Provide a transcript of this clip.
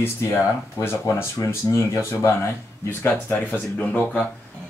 List ya kuweza kuwa na streams nyingi, au sio bana, eh? Juzi kati taarifa zilidondoka.